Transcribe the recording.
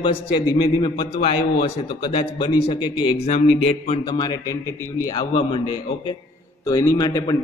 છે ધીમે ધીમે પતવા આવ્યો હશે, તો કદાચ બની શકે કે એક્ઝામની ડેટ પણ તમારે ટેન્ટેટિવલી આવવા માંડે. ઓકે, તો એની માટે પણ.